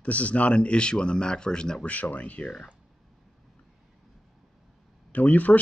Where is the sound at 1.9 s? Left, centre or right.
Left.